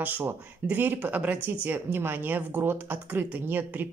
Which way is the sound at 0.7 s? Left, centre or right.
Right.